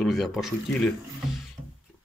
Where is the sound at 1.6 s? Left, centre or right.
Centre.